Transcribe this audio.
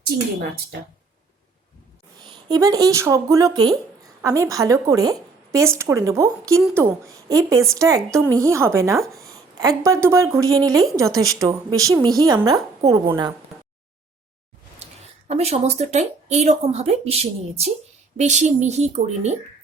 চিংড়ি মাছটা। এবার এই সবগুলোকেই আমি ভালো করে পেস্ট করে নেব, কিন্তু এই পেস্টটা একদম মিহি হবে না, একবার দুবার ঘুরিয়ে নিলেই যথেষ্ট, বেশি মিহি আমরা করব না। আমি সমস্তটাই এই রকমভাবে পিষে নিয়েছি, বেশি মিহি করিনি।